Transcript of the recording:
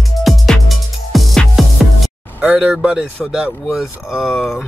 All right, everybody, so that was